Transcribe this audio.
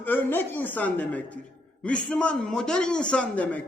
Örnek insan demektir. Müslüman model insan demek.